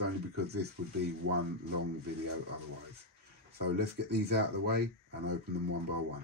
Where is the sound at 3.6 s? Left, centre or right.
Right.